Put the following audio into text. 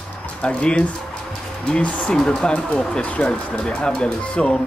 against these single pan orchestras that they have that song.